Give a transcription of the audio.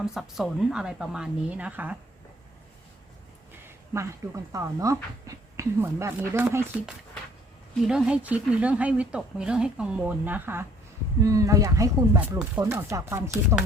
สับสนอะไรประมาณนี้นะคะ มาดูกันต่อเนาะ เหมือนแบบมีเรื่องให้คิด มีเรื่องให้คิด มีเรื่องให้วิตก มีเรื่องให้กังวลนะคะ เราอยากให้คุณแบบหลุดพ้นออกจากความคิดตรง